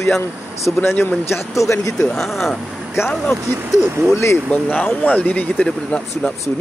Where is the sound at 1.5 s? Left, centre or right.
Left.